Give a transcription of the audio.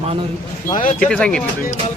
मानोरी. किती सांगितले तुम्ही?